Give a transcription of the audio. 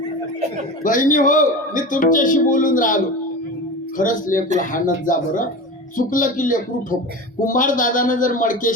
बहिणी हो, मी तुमच्याशी बोलून राहिलो. खरंच लेकरू हाणत जा बरं, चुकलं की लेकरू ठोक. कुंभार दादानं जर मडके.